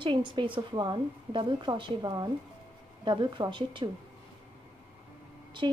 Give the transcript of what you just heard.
Chain space of 1, double crochet 1, double crochet 2. Chain.